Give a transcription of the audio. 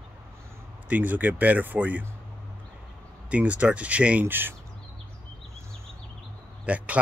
Things will get better for you. Things start to change. That cloud.